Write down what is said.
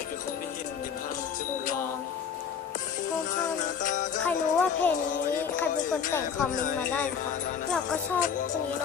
ใครรู้ว่าเพลงนี้ใครเป็นคนแต่งคอมเมนต์มาได้นะคะเราก็ชอบเพลงนี้.